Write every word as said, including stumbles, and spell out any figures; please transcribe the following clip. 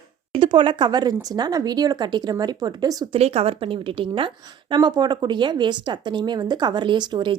இது போல் கவர் இருந்துச்சுன்னா நான் வீடியோவில் கட்டிக்கிற மாதிரி போட்டுட்டு சுற்றிலே கவர் பண்ணி விட்டுட்டிங்கன்னா நம்ம போடக்கூடிய வேஸ்ட் அத்தனையுமே வந்து கவர்லேயே ஸ்டோரேஜ்.